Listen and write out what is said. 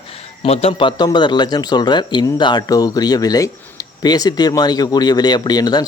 மொத்தம் 19.5 லட்சம் சொல்கிறார் இந்த ஆட்டோவுக்குரிய விலை. பேசி தீர்மானிக்கக்கூடிய விலை அப்படின்னு தான்.